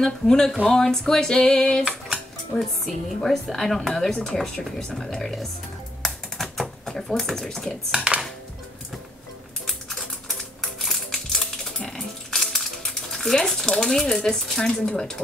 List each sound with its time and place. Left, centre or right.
0.0 s a woman's voice: centre
4.4 s speech: centre
6.0 s typing: centre
7.0 s a woman's voice: centre
8.1 s dishes: centre
9.7 s typewriter: centre
12.3 s a sound: centre
14.9 s a woman's voice: centre